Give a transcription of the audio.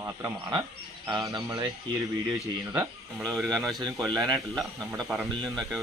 മാത്രമാണ് നമ്മൾ ഈ ഒരു വീഡിയോ ചെയ്യുന്നത്. നമ്മൾ ഒരു കാരണവശാലും കൊല്ലാനായിട്ടല്ല, നമ്മുടെ പറമ്പിൽ നിന്നൊക്കെ.